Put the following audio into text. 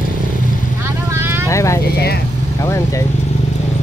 Rồi bye bye. Bye bye chị. Cảm ơn anh chị.